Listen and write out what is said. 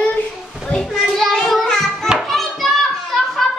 Hey, doch, doch.